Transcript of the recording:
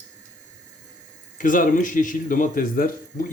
Kızarmış yeşil domatesler. Bu